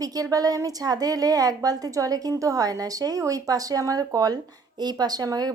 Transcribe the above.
বিকেলবেলায় আমি ছাদে এলে এক বালতি জলে কিন্তু হয় না, সেই ওই পাশে আমার কল, এই পাশে আমাকে।